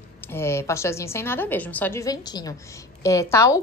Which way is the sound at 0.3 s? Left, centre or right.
Centre.